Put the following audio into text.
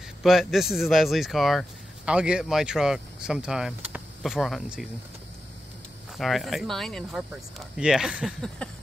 But this is Leslie's car. I'll get my truck sometime before hunting season. All right. This is mine and Harper's car. Yeah.